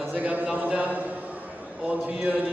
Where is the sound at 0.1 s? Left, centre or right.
Right.